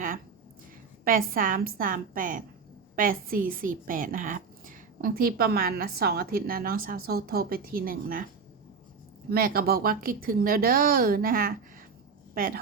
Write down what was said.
8338 8448 นะคะ บางทีประมาณนะ2 อาทิตย์นะน้องสาวโซโทรไปทีหนึ่งนะ แม่ก็บอกว่าคิดถึงแล้วเด้อนะคะ8